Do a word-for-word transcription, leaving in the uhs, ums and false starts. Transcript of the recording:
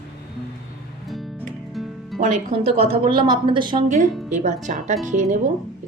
অনেকক্ষণ তো কথা বললাম আপনাদের সঙ্গে, এবার চাটা খেয়ে নেব।